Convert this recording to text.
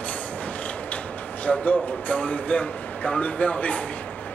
J'adore quand le vin réduit.